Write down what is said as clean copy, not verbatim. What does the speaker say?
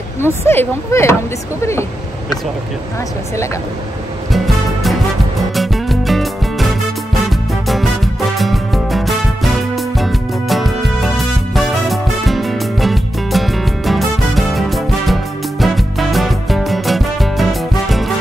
Não sei, vamos ver, vamos descobrir. Pessoal aqui. Acho que vai ser legal.